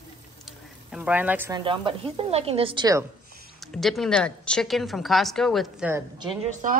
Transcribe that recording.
And Brian likes Rendon, but he's been liking this too. Dipping the chicken from Costco with the ginger sauce.